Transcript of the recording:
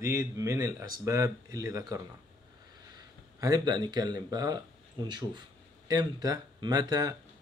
من الأسباب اللي ذكرناها. هنبدأ نتكلم بقى ونشوف إمتى، متى.